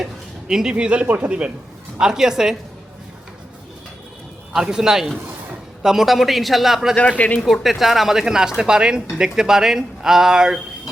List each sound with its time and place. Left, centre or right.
0.0 s speech: centre
1.0 s speech: right
2.0 s speech: centre
4.6 s a man's voice: centre
6.9 s speech: left
7.4 s speech: centre